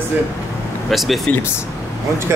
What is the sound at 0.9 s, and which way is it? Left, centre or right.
Speech, centre.